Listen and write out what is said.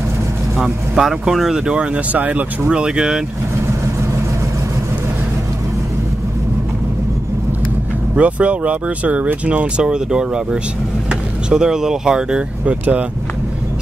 Bottom corner of the door on this side looks really good. Roof rail rubbers are original, and so are the door rubbers. So they're a little harder, but